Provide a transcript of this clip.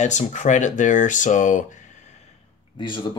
Had some credit there, so these are the